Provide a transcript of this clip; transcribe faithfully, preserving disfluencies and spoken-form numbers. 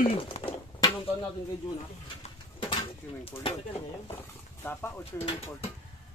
Pinuntahan natin kay Jonah. Swimming pool yun. Sa kanya yun. Sapa o swimming pool?